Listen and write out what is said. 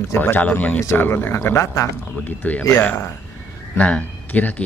Oh, calon yang itu. Calon yang akan datang. Oh, begitu ya, Pak. Iya. Ya. Nah, kira-kira.